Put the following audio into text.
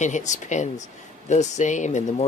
And it spins the same, and the more